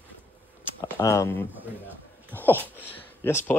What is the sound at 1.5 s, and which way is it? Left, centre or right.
Speech, centre.